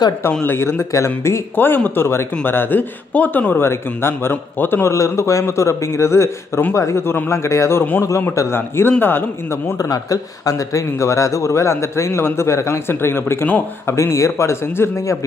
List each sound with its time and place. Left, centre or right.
0.4 s speech: left
4.9 s speech: left
9.8 s speech: left
13.9 s speech: left